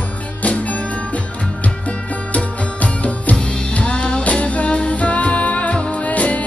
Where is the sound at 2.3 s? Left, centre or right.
Left.